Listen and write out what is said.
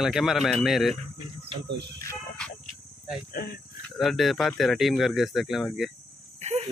Cameraman ಮೇರು ಸಂತೋಷ್. ರಡ್ಡ್ ಪಾತೆರ ಟೀಮ್ ಗರ್ಗಸ್ ದಕ್ಲೆ ಬಗ್ಗೆ.